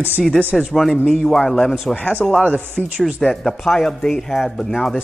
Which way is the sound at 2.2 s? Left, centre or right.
Centre.